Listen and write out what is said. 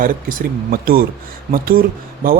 भारत केसरी मथुर. मथुर भावा.